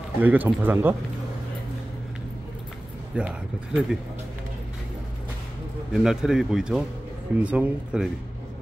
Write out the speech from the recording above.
여기가 전파사인가? 야, 이거 테레비. 옛날 테레비 보이죠? 금성 테레비.